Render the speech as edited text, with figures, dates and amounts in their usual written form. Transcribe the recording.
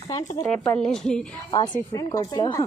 రేపల్లి వెళ్ళి వాసవి ఫుడ్ కోర్ట్లో.